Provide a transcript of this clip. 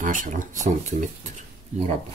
10 سنتيمتر مربع.